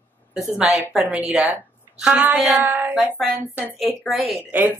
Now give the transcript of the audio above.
This is my friend Renita. She's Hi, been my friend since 8th grade. 8th